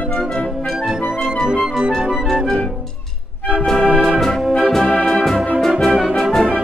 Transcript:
(no speech)